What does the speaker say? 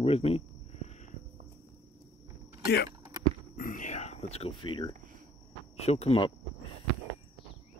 With me? Yeah. Yeah, let's go feed her. She'll come up.